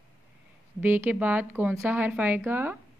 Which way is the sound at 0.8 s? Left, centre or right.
Centre.